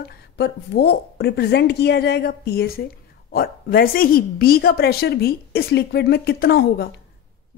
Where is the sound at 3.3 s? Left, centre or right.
Left.